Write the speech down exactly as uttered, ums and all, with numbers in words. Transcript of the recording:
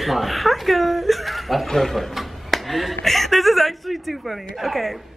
Hi guys. That's perfect. This is actually too funny. Okay.